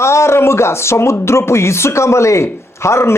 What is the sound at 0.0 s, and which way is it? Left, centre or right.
Speech, left.